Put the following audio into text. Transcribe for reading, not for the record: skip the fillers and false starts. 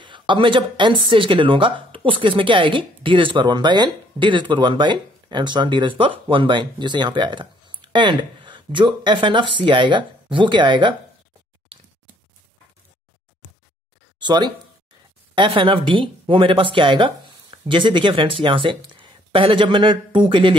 अब मैं जब nth stage के लिए लूंगा तो उस केस में क्या आएगी, d raised power 1 by n, d raised power 1 by n and so on d raised power 1 by n, जैसे यहां पे आया था। एंड जो F N of सी आएगा वो क्या आएगा, sorry F N of D, वो मेरे पास क्या आएगा, जैसे देखिए फ्रेंड्स यहां से पहले जब मैंने 2 के लिए